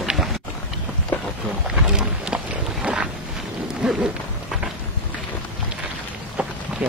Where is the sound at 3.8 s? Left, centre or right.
Centre.